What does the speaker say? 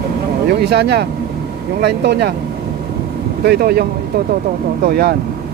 Oh, yung isa niya, yung line 2 niya. Ito, yung ito, yan.